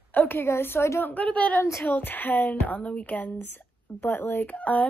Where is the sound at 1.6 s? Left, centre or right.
Left.